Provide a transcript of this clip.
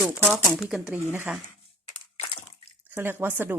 เพาะของพี่กันตรีนะคะ เขาเรียกวัสดุ